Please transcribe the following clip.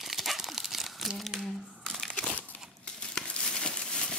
Yes.